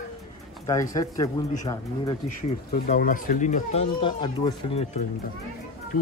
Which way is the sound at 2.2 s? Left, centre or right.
Left.